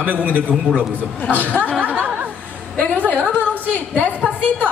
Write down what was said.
남의 공인데 이렇게 홍보를 하고 있어. 네, 그래서 여러분 혹시 Despacito.